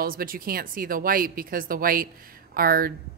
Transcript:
But you can't see the white because the white are